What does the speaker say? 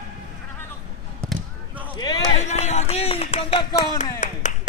Bien, aquí, con dos cojones.